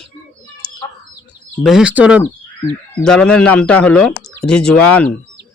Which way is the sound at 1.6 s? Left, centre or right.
Centre.